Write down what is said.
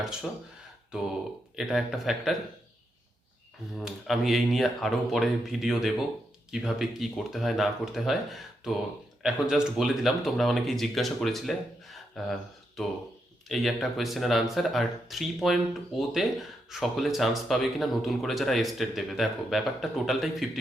পারছো। তো এটা একটা ফ্যাক্টর। আমি এই নিয়ে আরও পরে ভিডিও দেব, কিভাবে কি করতে হয় না করতে হয়। তো এখন জাস্ট বলে দিলাম, তোমরা অনেকেই জিজ্ঞাসা করেছিলে, তো এই একটা কোয়েশ্চেনের আনসার। আর 3.0-তে সকলে চান্স পাবে কিনা নতুন করে যারা এস্টেট দেবে, দেখো ব্যাপারটা টোটালটাই 50।